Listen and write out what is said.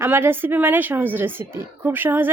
আমার রেসিপি মানে সহজ রেসিপি, খুব সহজে।